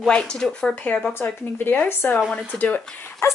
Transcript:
Wait to do it for a PO box opening video, so I wanted to do it as